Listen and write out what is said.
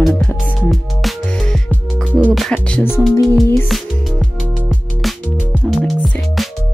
I'm gonna put some cool patches on these. That looks sick.